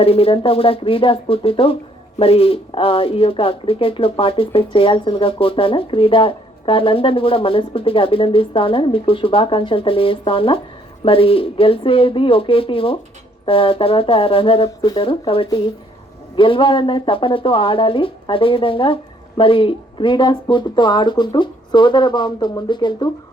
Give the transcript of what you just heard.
మరి మీరంతా కూడా క్రీడా స్ఫూర్తితో మరి ఈ యొక్క క్రికెట్లో పార్టిసిపేట్ చేయాల్సిందిగా కోరుతాను. క్రీడాకారులందరినీ కూడా మనస్ఫూర్తిగా అభినందిస్తా ఉన్నాను, మీకు శుభాకాంక్షలు తెలియజేస్తా ఉన్నా. మరి గెలిచేది ఒకే టీము, తర్వాత రన్నర్ అప్స్ ఉంటారు. కాబట్టి గెలవాలన్న తపనతో ఆడాలి. అదేవిధంగా మరి క్రీడా స్ఫూర్తితో ఆడుకుంటూ సోదర భావంతో ముందుకెళ్తూ.